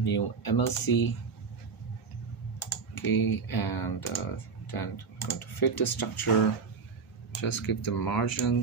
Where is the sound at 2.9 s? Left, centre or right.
Left.